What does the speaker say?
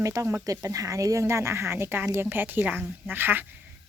ไม่ต้องมาเกิดปัญหาในเรื่องด้านอาหารในการเลี้ยงแพะทีหลังนะคะ